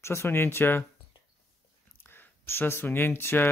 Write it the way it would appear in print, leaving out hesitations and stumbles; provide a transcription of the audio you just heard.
Przesunięcie. Przesunięcie.